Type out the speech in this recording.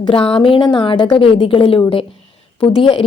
ഗ്രാമീണ നാടകവേദികളിലൂടെ പുതിയ.